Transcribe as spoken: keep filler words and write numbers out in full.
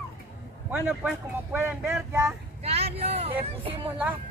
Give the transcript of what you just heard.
Bueno, pues como pueden ver ya Carlos. Le pusimos las